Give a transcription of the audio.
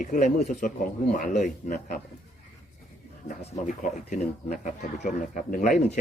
คือลายมือสดๆของลุงหมานเลยนะครับ นะครับมาวิเคราะห์อีกทีหนึ่งนะครับท่านผู้ชมนะครับหนึ่งไลค์หนึ่งแช